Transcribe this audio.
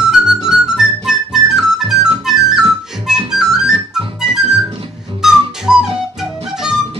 (no speech)